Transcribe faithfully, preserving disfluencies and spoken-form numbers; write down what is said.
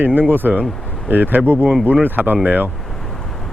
있는 곳은 대부분 문을 닫았네요.